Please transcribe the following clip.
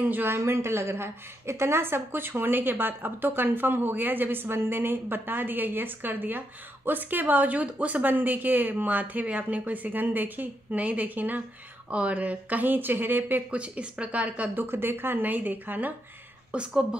Enjoyment लग रहा है। इतना सब कुछ होने के बाद अब तो कंफर्म हो गया, जब इस बंदे ने बता दिया, यस कर दिया, उसके बावजूद उस बंदे के माथे पे आपने कोई सिगन देखी? नहीं देखी ना। और कहीं चेहरे पे कुछ इस प्रकार का दुख देखा? नहीं देखा ना। उसको।